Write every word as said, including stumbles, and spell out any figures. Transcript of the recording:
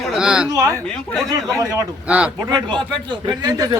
హిందువా? బొట్టు పెట్టుకో మరి ఏమంటావు? ఆ. బొట్టు పెట్టుకో. పెట్టు, పెట్టు.